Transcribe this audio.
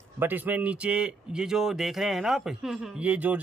But इसमें नीचे ये जो देख रहे हैं ना आप, ये।